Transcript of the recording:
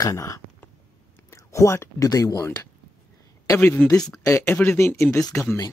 Kana. What do they want? Everything in this government.